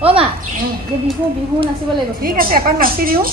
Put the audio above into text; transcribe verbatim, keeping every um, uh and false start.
অ' মা, বিহু বিহু নাচিব লাগিব। ঠিক আছে, এপাক নাচি দিওঁ।